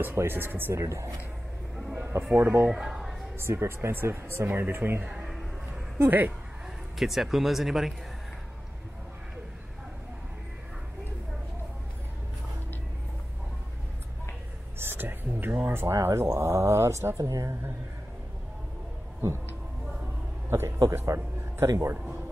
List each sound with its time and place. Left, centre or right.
0.3 s speech: right
0.7 s a man's voice: right
1.8 s a sound: centre
2.3 s speech: right
2.7 s a sound: centre
3.3 s speech: right
5.0 s a sound: centre
6.0 s speech: right
7.0 s speech: centre
14.8 s speech: right
20.4 s a man's voice: right